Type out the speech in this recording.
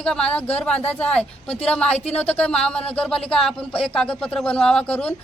का मला घर बांधायचं आहे, पण तिला माहिती नव्हतं का महानगरपालिका आपण एक कागदपत्र बनवावा करून.